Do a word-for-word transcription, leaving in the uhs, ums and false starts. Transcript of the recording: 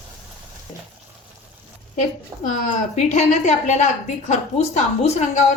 हे पीठ आहे ना ते आपल्याला अगदी खरपूस तांबूस रंगावर.